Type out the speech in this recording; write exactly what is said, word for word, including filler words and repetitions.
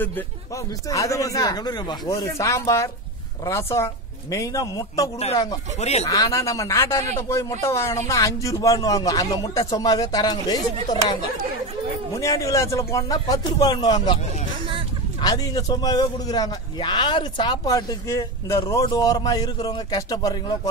அது என்ன? ஒரு சாம்பார், ரசம், மெயினா முட்டை கொடுக்குறாங்க. ஆனா நம்ம நாட்டாங்கிட்ட போய் முட்டை வாங்கினோம்னா அஞ்சு ரூபான்னு வாங்க. அந்த முட்டை சும்மாவே தராங்க, வேசி குத்துறாங்க. முனியாண்டி விலாசில போனோம்னா பத்து ரூபான்னு வாங்க. அது இங்க சும்மாவே கொடுக்குறாங்க. யாரு சாப்பாட்டுக்கு இந்த ரோடு ஓரமா இருக்கிறவங்க கஷ்டப்படுறீங்களோ.